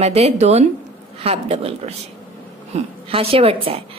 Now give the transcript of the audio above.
मध्ये 2 half double crochet. हा शेवटचा आहे.